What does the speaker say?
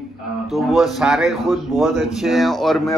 तो वो सारे खुद बहुत अच्छे हैं और मैं।